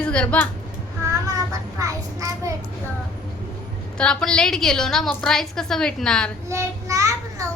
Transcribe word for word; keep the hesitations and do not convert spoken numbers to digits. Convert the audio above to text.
गरबा? हा, मला पण प्राईस नाही भेटलं. तर आपण लेट गेलो ना, मग प्राईज कसं भेटणार? लेट नाही, पण.